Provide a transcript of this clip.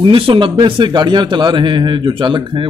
1990 से गाड़ियां चला रहे हैं जो चालक हैं।